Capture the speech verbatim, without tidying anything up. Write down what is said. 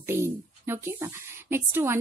ஓகேவா? Next one.